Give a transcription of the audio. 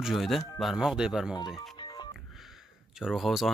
Joyda barmoqdek barmoqdek. Chorva.